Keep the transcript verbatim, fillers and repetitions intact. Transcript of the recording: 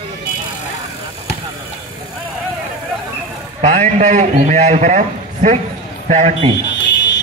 Point by Umayalpuram six seventy.